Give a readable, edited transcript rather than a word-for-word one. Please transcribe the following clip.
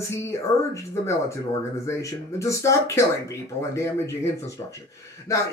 He urged the militant organization to stop killing people and damaging infrastructure. Now,